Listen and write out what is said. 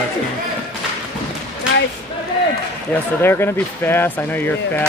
Nice. Yeah, so they're going to be fast. I know you're fast.